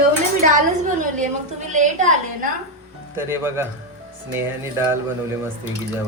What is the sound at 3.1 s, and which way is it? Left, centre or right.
Speech, centre.